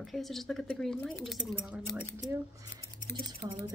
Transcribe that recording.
Okay, so just look at the green light and just ignore what I'm about to do and just follow the